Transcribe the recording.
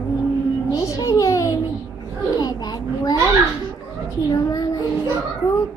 Mishanyemi, Kedagwema, Chilomama.